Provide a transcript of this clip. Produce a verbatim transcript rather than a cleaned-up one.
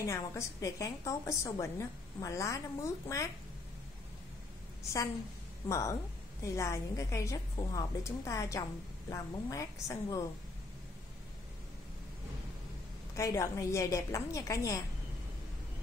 Nào mà có sức đề kháng tốt, ít sâu bệnh á, mà lá nó mướt mát, xanh, mởn thì là những cái cây rất phù hợp để chúng ta trồng làm bóng mát sân vườn. Cây đợt này về đẹp lắm nha cả nhà.